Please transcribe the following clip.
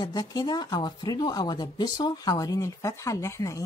ده كده أو افرده أو ادبسه حوالين الفتحة اللي إحنا.